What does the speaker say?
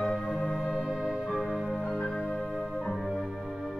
(no speech)